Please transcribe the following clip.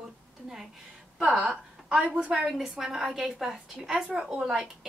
Chardonnay. But I was wearing this when I gave birth to Ezra, or like